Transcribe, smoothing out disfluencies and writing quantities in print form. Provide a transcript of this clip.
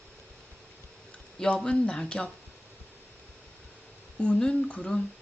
엽은 낙엽, 운은 구름.